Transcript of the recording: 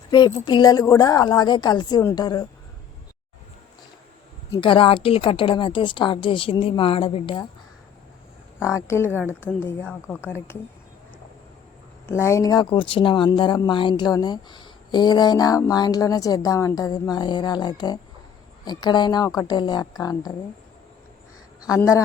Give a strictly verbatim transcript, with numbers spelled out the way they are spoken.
రేపు పిల్లలు కూడా అలాగే కలిసి ఉంటారు. ఇంకా రాఖీలు కట్టడం అయితే స్టార్ట్ చేసింది మా ఆడబిడ్డ. రాఖీలు కడుతుంది ఇక ఒక్కొక్కరికి. లైన్గా కూర్చున్నాం అందరం మా ఇంట్లోనే. ఏదైనా మా ఇంట్లోనే చేద్దామంటుంది మా ఏరియాలో అయితే. ఎక్కడైనా ఒకటేలే అక్క అంటుంది. అందరం.